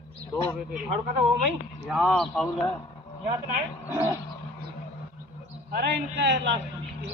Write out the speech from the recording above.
दो हो गए तेरे। और का वो मैं यहाँ फाउल है। यहाँ से ना। अरे इनका है लास्ट।